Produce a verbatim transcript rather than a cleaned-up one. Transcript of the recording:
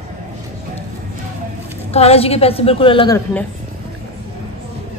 कान्हा जी के पैसे बिल्कुल अलग रखने हैं।